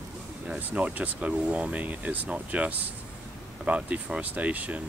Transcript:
You know, it's not just global warming, it's not just about deforestation.